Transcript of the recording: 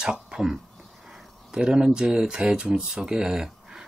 작품, 때로는 이제 대중 속에.